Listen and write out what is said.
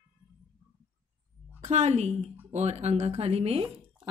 खाली और अंगा खाली में।